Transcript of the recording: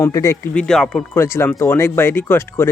Complete একটি video upload করেছিলাম। তো অনেক ভাই রিকোয়েস্ট করে।